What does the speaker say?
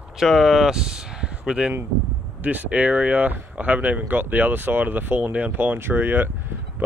Just within this area, I haven't even got the other side of the fallen down pine tree yet.